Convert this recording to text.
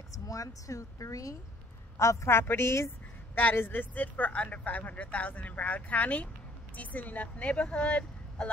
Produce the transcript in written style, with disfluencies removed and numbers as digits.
1, 2, 3 of properties that is listed for under 500,000 in Broward County. Decent enough neighborhood. A